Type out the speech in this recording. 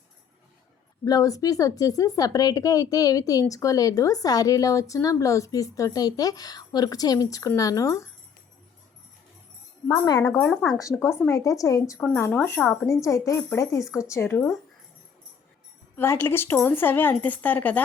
Blouse piece వచ్చేసి సెపరేట్గా అయితే ఏవి తీయించుకోలేదు. శారీలో వచ్చిన బ్లౌజ్ పీస్ తోటి అయితే వర్క్ చేయించుకున్నాను. మా మేనగోళ్ళ ఫంక్షన్ కోసం అయితే చేయించుకున్నాను. షాప్ నుంచి అయితే ఇప్పుడే తీసుకొచ్చారు. వాటికి స్టోన్స్ అవి అంటిస్తారు కదా.